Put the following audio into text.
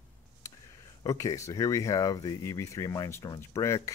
Okay, so here we have the EV3 Mindstorms brick.